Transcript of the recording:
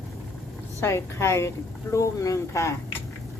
ใส่ไข่ลูกหนึ่งค่ะ